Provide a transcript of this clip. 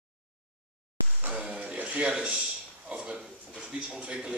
De heer Geerdes over de gebiedsontwikkeling.